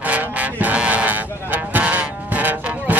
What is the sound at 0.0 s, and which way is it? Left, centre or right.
Music, right.